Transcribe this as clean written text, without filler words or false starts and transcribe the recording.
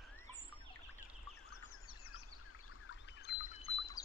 (no speech)